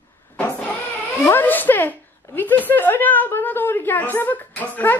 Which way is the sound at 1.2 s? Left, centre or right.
Left.